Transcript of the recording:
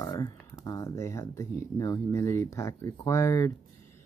They have the no humidity pack required.